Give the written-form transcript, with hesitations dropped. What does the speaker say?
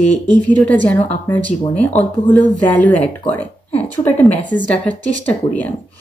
এই ভিডিওটা যেন আপনার জীবনে অল্প হলেও ভ্যালু অ্যাড করে। হ্যাঁ, ছোট একটা মেসেজ রাখার চেষ্টা করি আমি।